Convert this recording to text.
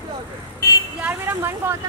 यार मेरा मन बहुत।